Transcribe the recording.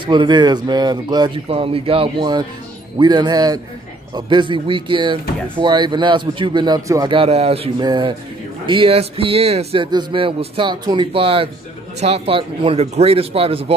What it is, man. I'm glad you finally got one. We done had a busy weekend. Yes. Before I even ask what you've been up to, I gotta ask you, man. ESPN said this man was top 25, top 5, one of the greatest fighters of all.